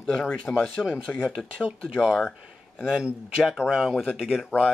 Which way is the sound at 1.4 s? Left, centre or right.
Centre.